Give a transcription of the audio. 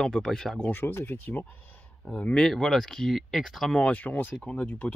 On peut pas y faire grand chose, effectivement. Mais voilà, ce qui est extrêmement rassurant, c'est qu'on a du potentiel.